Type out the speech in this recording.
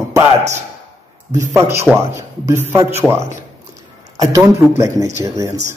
But be factual, be factual. I don't look like Nigerians.